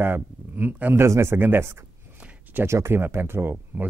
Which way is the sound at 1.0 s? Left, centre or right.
Right.